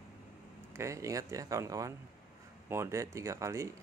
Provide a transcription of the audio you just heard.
Oke, ingat ya kawan-kawan, mode 3 kali.